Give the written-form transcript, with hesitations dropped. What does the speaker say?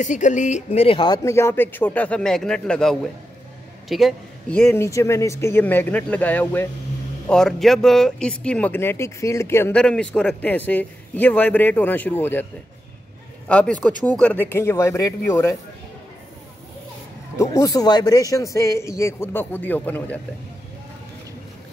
Basically मेरे हाथ में यहाँ पे एक छोटा सा मैग्नेट लगा हुआ है, ठीक है। ये नीचे मैंने इसके ये मैग्नेट लगाया हुआ है और जब इसकी मैग्नेटिक फील्ड के अंदर हम इसको रखते हैं ऐसे, ये वाइब्रेट होना शुरू हो जाते हैं। आप इसको छू कर देखें, ये वाइब्रेट भी हो रहा है। तो उस वाइब्रेशन से ये खुद ब खुद ही ओपन हो जाता है।